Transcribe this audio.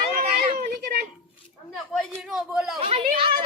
અમને કોઈ દી નો બોલાવો.